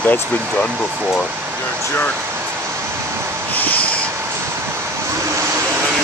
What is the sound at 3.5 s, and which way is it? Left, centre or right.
Vehicle, left.